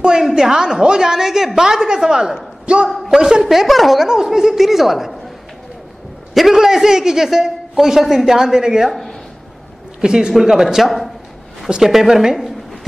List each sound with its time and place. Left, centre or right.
0.0 s a woman's voice: centre
2.9 s a man's voice: centre
3.4 s a woman's voice: centre
4.1 s a woman's voice: centre
6.3 s a woman's voice: centre
9.9 s a man's voice: centre